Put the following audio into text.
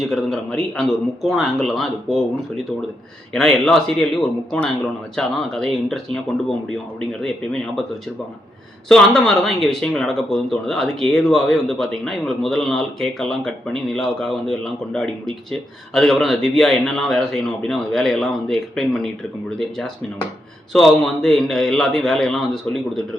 புரிஞ்சுக்கிறதுங்கிற மாதிரி அந்த ஒரு முக்கோண ஆங்கிளில் தான் இது போகும்னு சொல்லி தோணுது. ஏன்னா எல்லா சீரியல்லையும் ஒரு முக்கோண ஆங்கிள் ஒன்று வச்சா தான் அந்த கதையை இன்ட்ரெஸ்டிங்காக கொண்டு போக முடியும் அப்படிங்கிறத எப்பயுமே ஞாபகத்தை வச்சிருப்பாங்க. ஸோ அந்த மாதிரி தான் இங்கே விஷயங்கள் நடக்க போகுதுன்னு தோணுது. அதுக்கு ஏதுவாகவே வந்து பார்த்தீங்கன்னா இவங்களுக்கு முதல் நாள் கேக்கெல்லாம் கட் பண்ணி நிலாவுக்காக வந்து எல்லாம் கொண்டாடி முடிச்சு, அதுக்கப்புறம் அந்த திவ்யா என்னெல்லாம் வேலை செய்யணும் அப்படின்னு அவங்க வேலையெல்லாம் வந்து எக்ஸ்பிளைன் பண்ணிட்டு இருக்கும் பொழுது ஜாஸ்மின் அவங்க, ஸோ அவங்க வந்து இந்த எல்லாத்தையும் வேலையெல்லாம் வந்து சொல்லி கொடுத்துட்டு.